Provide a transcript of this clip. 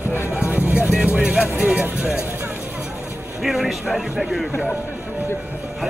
Kedélyei veszélyesek. Miről ismerjük meg őket? Hát.